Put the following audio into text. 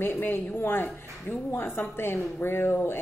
Commitment, you want something real.